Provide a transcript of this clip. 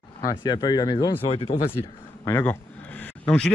Ouais, s'il n'y avait pas eu la maison, ça aurait été trop facile. On est d'accord. Donc je suis